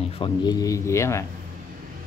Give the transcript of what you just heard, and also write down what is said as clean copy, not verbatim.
Phần dĩa bạn.